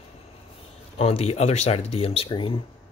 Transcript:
On the other side of the DM screen,